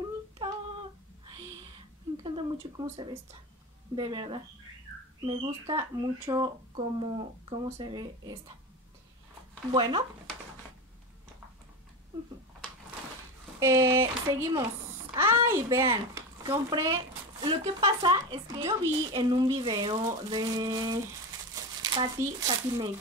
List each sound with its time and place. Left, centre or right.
2.2 s a sound: centre
3.9 s speech: centre
9.7 s speech: centre
13.6 s speech: centre